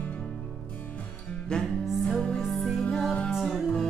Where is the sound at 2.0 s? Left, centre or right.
Centre.